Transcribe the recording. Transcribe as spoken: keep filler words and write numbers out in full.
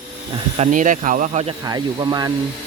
อ่ะคันนี้ได้ข่าวว่าเขาจะขายอยู่ประมาณ